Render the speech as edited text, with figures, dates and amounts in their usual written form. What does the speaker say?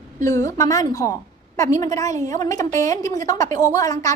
หรือมาม่าหนึ่งห่อแบบนี้มันก็ได้แล้ว มันไม่จำเป็นที่มึงจะต้องแบบไปโอเวอร์อลังการ